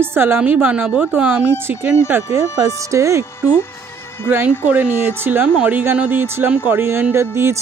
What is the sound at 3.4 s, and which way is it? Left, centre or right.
Speech, left.